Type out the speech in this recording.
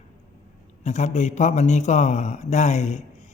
นะครับ โดยเฉพาะวันนี้ก็ได้